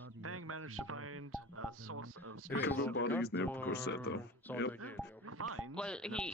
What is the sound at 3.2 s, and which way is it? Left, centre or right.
Speech, left.